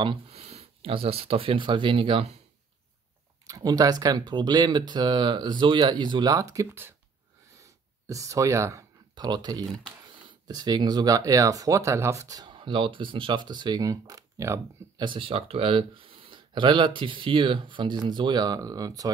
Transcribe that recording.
Also das hat auf jeden Fall weniger. Und da es kein Problem mit Sojaisolat gibt, ist Sojaprotein. Deswegen sogar eher vorteilhaft laut Wissenschaft. Deswegen ja, esse ich aktuell relativ viel von diesem Soja-Zeug.